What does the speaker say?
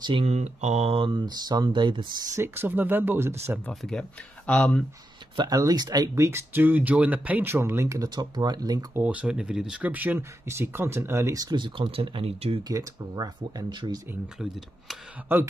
On Sunday the 6th of November, or is it the 7th? I forget. For at least 8 weeks, do join the Patreon, link in the top right, link also in the video description. You see content early, exclusive content, and you do get raffle entries included. Okay.